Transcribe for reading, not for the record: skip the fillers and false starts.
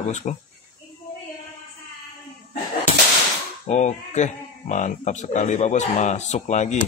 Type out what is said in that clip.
Bosku. Oke, mantap sekali Pak Bos, masuk lagi.